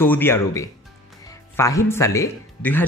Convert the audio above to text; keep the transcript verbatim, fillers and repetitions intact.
Saudi আরবে। ফাহিম সালেহ দুই।